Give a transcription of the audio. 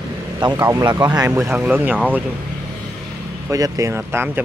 Tổng cộng là có 20 thân lớn nhỏ cô chú. Có giá tiền là 800.